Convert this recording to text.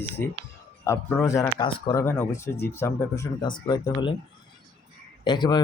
দিছি। আপনারাও যারা কাজ করাবেন অবশ্যই জিপসাম ডেকোরেশন কাজ করাইতে হলে একেবারে।